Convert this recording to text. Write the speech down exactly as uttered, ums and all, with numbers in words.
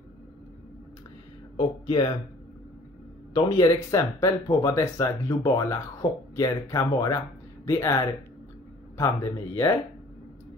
Och eh, de ger exempel på vad dessa globala chocker kan vara. Det är pandemier.